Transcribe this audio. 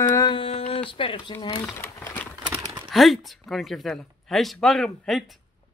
Spareribs in huis. Heet, kan ik je vertellen. Hij is warm, heet.